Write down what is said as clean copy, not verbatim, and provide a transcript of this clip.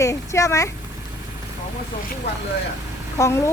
เชื่อไหม ของมาส่งทุกวันเลยอ่ะ ของรู้